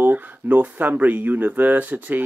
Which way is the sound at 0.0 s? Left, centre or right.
Right.